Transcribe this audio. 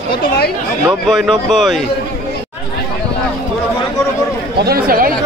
কত ভাই? 90 90। কত নিচ্ছে ভাই?